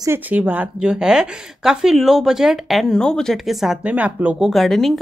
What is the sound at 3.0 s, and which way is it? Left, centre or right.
Speech, centre.